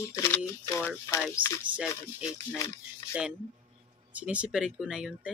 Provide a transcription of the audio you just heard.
3, 4, 5, 6, 7, 8, 9, 10. Siniseparate ko na yung 10.